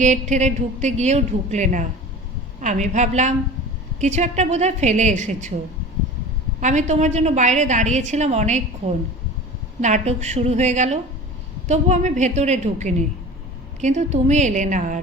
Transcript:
Gate ঠেলে ঢুকতে গিয়েও ঢুকলে না। আমি ভাবলাম কিছু একটা বোধহয় ফেলে এসেছো। আমি তোমার জন্য বাইরে দাঁড়িয়েছিলাম অনেকক্ষণ। নাটক শুরু হয়ে গেল, তবু আমি ভেতরে ঢুকিনি, কিন্তু তুমি এলে না আর।